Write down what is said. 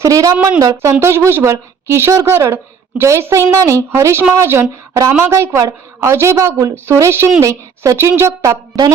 Shriram Mandal, Santosh Bhujbal, Kishore Garad, Jayesh Saindane, Harish Mahajan, Rama Gaikwad, Ajay Bagul, Suresh Shinde, Sachin Jagtap.